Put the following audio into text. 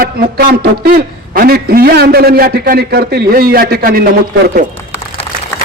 मुक्काम ठोकतील आणि ठिय्या आंदोलन या ठिकाणी करतील, हेही या ठिकाणी नमूद करतो.